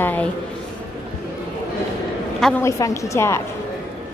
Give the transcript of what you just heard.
Haven't we, Frankie Jack?